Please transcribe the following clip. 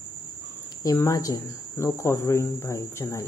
Imagine, no covering by journalists.